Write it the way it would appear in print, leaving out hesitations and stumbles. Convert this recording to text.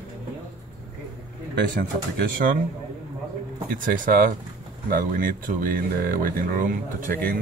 Patient's application. It says us that we need to be in the waiting room to check in.